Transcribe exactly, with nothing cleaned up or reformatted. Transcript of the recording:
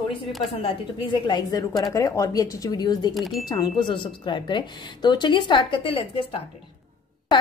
थोड़ी सी भी पसंद आती है तो प्लीज़ एक लाइक ज़रूर करा करें और भी अच्छी अच्छी वीडियोस देखने के लिए चैनल को ज़रूर सब्सक्राइब करें। तो चलिए स्टार्ट करते हैं, let's get started.